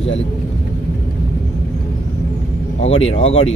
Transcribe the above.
चाहिँ अलिक अगाडि हेर, अगाडि।